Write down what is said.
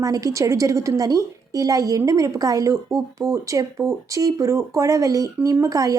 మనకి చెడు జరుగుతుందని ఇలా ఎండు మిరపకాయలు, ఉప్పు, చెప్పు, చీపురు, కొడవలి, నిమ్మకాయ.